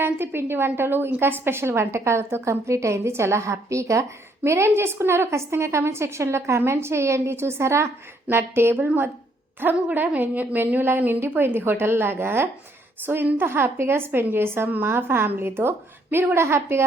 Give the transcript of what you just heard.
సంక్రాంతి పిండి వంటలు ఇంకా స్పెషల్ వంటకాలతో కంప్లీట్ అయింది చాలా హ్యాపీగా. మీరేం చేసుకున్నారో ఖచ్చితంగా కామెంట్ సెక్షన్లో కామెంట్ చేయండి. చూసారా, నా టేబుల్ మొత్తం కూడా మెన్యూ లాగా నిండిపోయింది, హోటల్ లాగా. సో ఇంత హ్యాపీగా స్పెండ్ చేసాం మా ఫ్యామిలీతో. మీరు కూడా హ్యాపీగా.